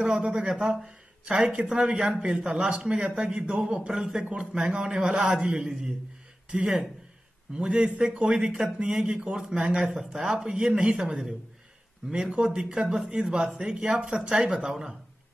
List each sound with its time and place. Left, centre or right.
0.1 s speech: centre
9.8 s speech: centre